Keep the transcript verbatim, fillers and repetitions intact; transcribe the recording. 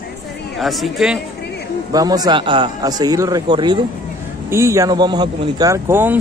Así que vamos a, a, a seguir el recorrido y ya nos vamos a comunicar con